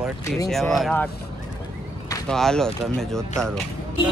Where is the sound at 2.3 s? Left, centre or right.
Centre.